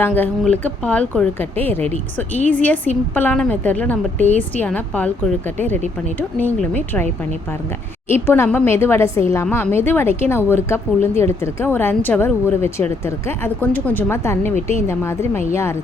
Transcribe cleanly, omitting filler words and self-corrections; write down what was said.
தாங்க உங்களுக்கு பால் கொழுக்கட்டை ready. So ஈஸியாக சிம்பிளான மெத்தடில் நம்ம டேஸ்டியான பால் கொழுக்கட்டை ரெடி பண்ணிவிட்டோம். நீங்களுமே ட்ரை பண்ணி பாருங்கள். இப்போ நம்ம மெதுவடை செய்யலாமா? மெதுவடைக்கு நான் 1 கப் உளுந்து எடுத்திருக்கேன். ஒரு 5 ஹவர் ஊற வச்சு எடுத்திருக்கேன். அது கொஞ்சம் கொஞ்சமாக தண்ணி விட்டு இந்த மாதிரி மையாக.